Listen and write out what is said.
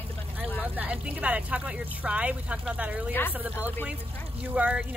I love that. And think about it. Talk about your tribe. We talked about that earlier. Yes, some of the bullet points. You are,